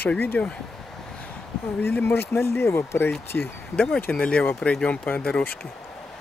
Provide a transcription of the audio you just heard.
Видео. Или может налево пройти. Давайте налево пройдем по дорожке.